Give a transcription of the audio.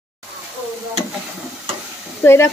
তো এই দেখো।